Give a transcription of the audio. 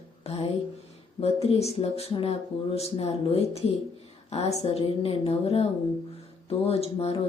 ભાઈ, 32 લક્ષણા પુરુષના લોહીથી આ શરીરને નવરાવું તો જ મારો.